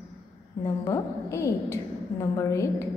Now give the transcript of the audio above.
Number 8. Number 8.